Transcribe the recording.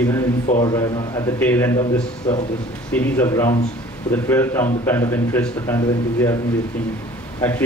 Even for at the tail end of this series of rounds, for the 12th round, the kind of interest, the kind of enthusiasm we're seeing. Actually.